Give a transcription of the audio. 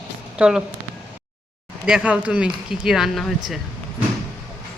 চলো দেখাও তুমি কি কি রান্না হয়েছে।